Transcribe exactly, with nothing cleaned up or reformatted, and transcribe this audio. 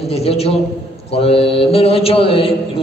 dieciocho, con el mero hecho de